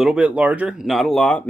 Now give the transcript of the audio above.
A little bit larger, not a lot.